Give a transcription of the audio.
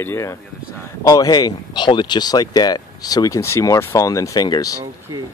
Idea. Oh, hey, hold it just like that so we can see more phone than fingers. Okay.